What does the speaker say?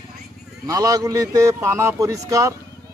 নালাগুলিতে পানা পরিষ্কার।